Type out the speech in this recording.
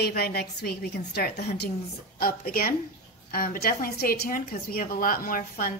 By next week we can start the huntings up again. But definitely stay tuned because we have a lot more fun